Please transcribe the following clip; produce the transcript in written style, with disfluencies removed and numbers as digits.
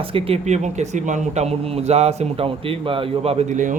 আজকে কেপি এবং কেসির মান মোটামুটি যা আছে মোটামুটি বা ইয়েভাবে দিলে।